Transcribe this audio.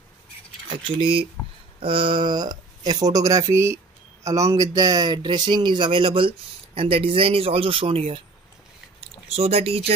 Actually, a photography along with the dressing is available, and the design is also shown here, so that each